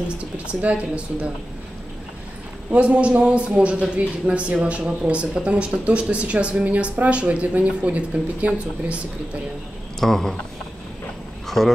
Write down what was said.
Председателя суда. Возможно, он сможет ответить на все ваши вопросы, потому что то, что сейчас вы меня спрашиваете, это не входит в компетенцию пресс-секретаря. Ага. Хорошо.